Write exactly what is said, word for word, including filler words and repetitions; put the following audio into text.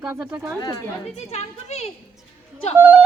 দিদি চান করবি?